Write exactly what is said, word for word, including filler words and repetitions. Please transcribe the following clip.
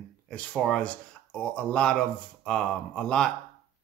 As far as a lot of, um, a lot.